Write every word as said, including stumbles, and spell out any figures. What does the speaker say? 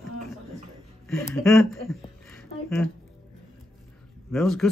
That was good.